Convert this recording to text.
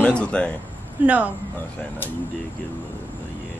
Mental thing. No. Okay, no, you did get a little yeah.